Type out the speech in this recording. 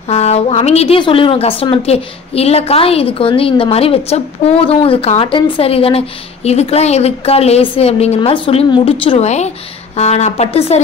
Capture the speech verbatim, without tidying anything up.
அவங்ககிட்டயே சொல்லிடுவேன் கஸ்டமர்கிட்டயே, இல்லைக்கா இதுக்கு வந்து இந்த மாதிரி வச்சா போதும், இது காட்டன் saree தானே, இதுக்கெலாம் எதுக்கா லேஸு அப்படிங்கிற மாதிரி சொல்லி முடிச்சிருவேன். நான் பட்டு saree.